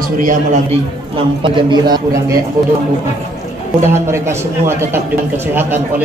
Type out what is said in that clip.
Surya Meladi nampak gembira kurang gaya. Mudahan mereka semua tetap dengan kesehatan oleh.